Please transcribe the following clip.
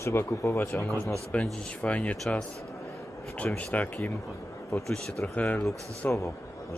Trzeba kupować, a można spędzić fajnie czas w czymś takim, poczuć się trochę luksusowo.